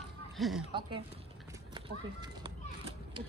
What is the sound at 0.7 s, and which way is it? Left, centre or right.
Speech, centre.